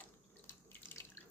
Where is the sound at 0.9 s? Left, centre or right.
Left.